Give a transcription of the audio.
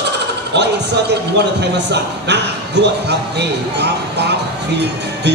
อ๋ออีกซอนเดียวอยู่ว่าไทยมาสั่งหน้านวดครับนี่ปั๊บปั๊บบีบ